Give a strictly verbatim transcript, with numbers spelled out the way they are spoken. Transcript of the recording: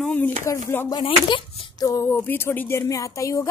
मिलकर ब्लॉग बनाएंगे, तो वो भी थोड़ी देर में आता ही होगा।